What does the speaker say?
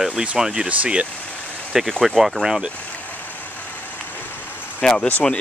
I at least wanted you to see it. Take a quick walk around it. Now this one